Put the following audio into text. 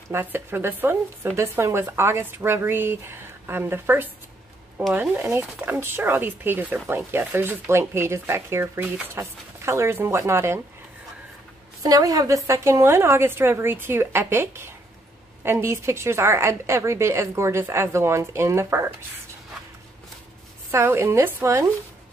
That's it for this one. So this one was August Reverie, the first one. And I'm sure all these pages are blank. Yes, there's just blank pages back here for you to test colors and whatnot in. So now we have the second one, August Reverie 2 Epic. And these pictures are every bit as gorgeous as the ones in the first. So in this one,